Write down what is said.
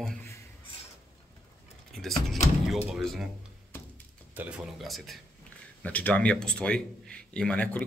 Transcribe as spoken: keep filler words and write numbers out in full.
I da se družimo i obavezno telefone ugasite. Znači, džamija postoji, ima nekoliko.